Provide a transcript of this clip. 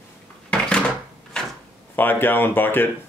5-gallon bucket.